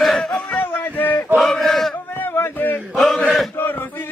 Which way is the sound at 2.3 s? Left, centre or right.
Left.